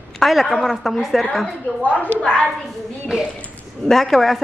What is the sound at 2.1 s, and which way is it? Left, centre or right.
Speech, centre.